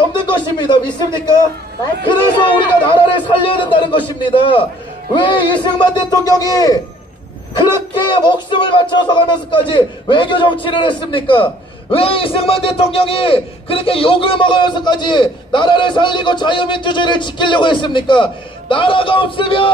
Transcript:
없는 것입니다. 믿습니까? 맞습니다. 그래서 우리가 나라를 살려야 된다는 것입니다. 왜 이승만 대통령이 그렇게 목숨을 바쳐서 가면서까지 외교 정치를 했습니까? 왜 이승만 대통령이 그렇게 욕을 먹으면서까지 나라를 살리고 자유민주주의를 지키려고 했습니까? 나라가 없으면